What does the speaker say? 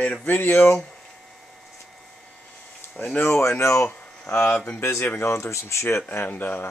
Made a video. I know. I've been busy. I've been going through some shit, and